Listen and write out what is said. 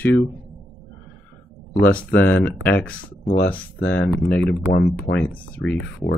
2 less than x less than negative 1.34.